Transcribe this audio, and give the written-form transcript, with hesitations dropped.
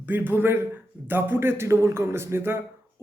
বীরভূমের দাপুটে তৃণমূল কংগ্রেস নেতা।